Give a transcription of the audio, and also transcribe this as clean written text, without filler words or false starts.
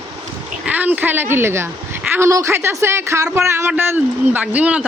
এখন খাইলা কি লেগা? এখন ও খাইতাছে, খাওয়ার পরে আমারটা বাগ দিব না।